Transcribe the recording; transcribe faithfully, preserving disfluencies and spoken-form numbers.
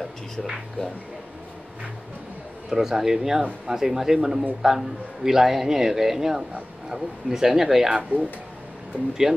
Siregar. Terus akhirnya masing-masing menemukan wilayahnya ya, kayaknya aku misalnya kayak aku kemudian.